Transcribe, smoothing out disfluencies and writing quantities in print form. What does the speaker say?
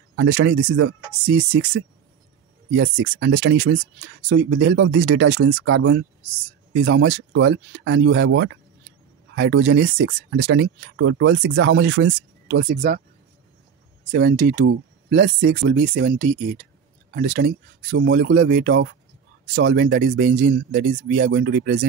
Understanding? This is the C6H6. Understanding, students? So with the help of this data, students, carbon is how much? 12, and you have what? Hydrogen is 6. Understanding? 12 6 are how much, students? 12 6 are 72 plus 6 will be 78. Understanding? So molecular weight of solvent, that is benzene, that is we are going to represent.